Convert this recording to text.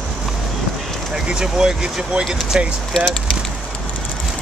Hey, get your boy, get the taste, okay?